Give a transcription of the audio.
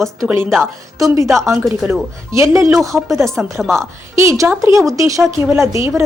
ವಸ್ತುಗಳಿಂದ ತುಂಬಿದ ಅಂಗಡಿಗಳು, ಎಲ್ಲೆಲ್ಲೂ ಹಬ್ಬದ ಸಂಭ್ರಮ. ಈ ಜಾತ್ರೆಯ ಉದ್ದೇಶ ಕೇವಲ ದೇವರ